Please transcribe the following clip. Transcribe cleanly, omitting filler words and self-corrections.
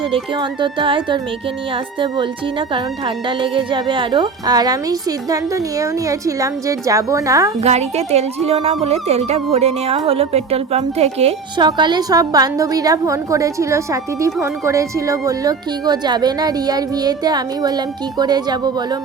ডেকে অন্তত আয়, তোর মেয়েকে নিয়ে আসতে বলছি না, কারণ ঠান্ডা লেগে যাবে আরো। আর আমি সিদ্ধান্ত নিয়েও নিয়েছিলাম যে যাব না। গাড়িতে তেল ছিল না বলে তেলটা ভরে নেওয়া হলো পেট্রোল পাম্প থেকে। সকালে সব বান্ধবীরা ফোন করেছিল, সাথীদি ফোন করেছিল, বলল কি গো যাবে না রিয়ার বিয়েতে? আমি বললাম কি করে যাব বলো,